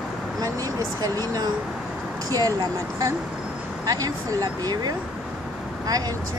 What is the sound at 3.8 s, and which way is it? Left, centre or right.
Speech, right.